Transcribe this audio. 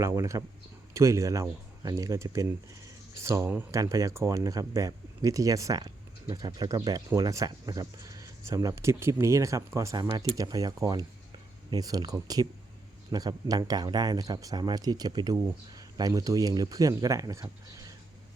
เรานะครับช่วยเหลือเรา อันนี้ก็จะเป็น 2 การพยากรณ์นะครับแบบวิทยาศาสตร์นะครับ แล้วก็แบบโหราศาสตร์นะครับ สำหรับคลิปนี้นะครับก็สามารถที่จะพยากรณ์ ในส่วนของคลิป นะครับดังกล่าวได้นะครับ สามารถที่จะไปดูลายมือตัวเองหรือเพื่อนก็ได้นะครับ